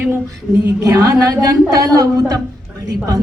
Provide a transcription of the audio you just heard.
నీ జ్ఞాన గంటలవుతాం. బడి.